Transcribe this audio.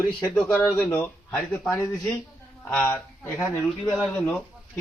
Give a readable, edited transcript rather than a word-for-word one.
সেদ্ধ করার জন্য হাঁড়িতে পানি দিছি, আর এখানে রুটি বেলার জন্য।